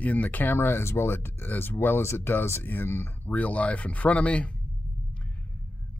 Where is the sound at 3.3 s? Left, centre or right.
Left.